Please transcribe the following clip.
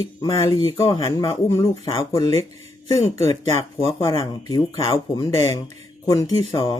มาลีก็หันมาอุ้มลูกสาวคนเล็ก ซึ่งเกิดจากผัวฝรั่งผิวขาวผมแดงคนที่สอง